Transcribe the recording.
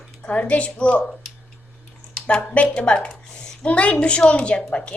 Kardeş bu. Bak bekle bak. Bunda hiçbir şey olmayacak bak.